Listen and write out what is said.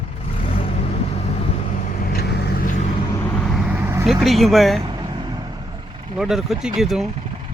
નીકળી ગયું ભાઈ, લોડર ખૂચી ગયું હતું.